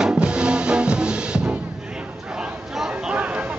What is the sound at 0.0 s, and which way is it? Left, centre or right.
Music, centre.